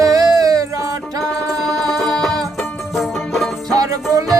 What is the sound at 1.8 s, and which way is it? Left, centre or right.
Music, centre.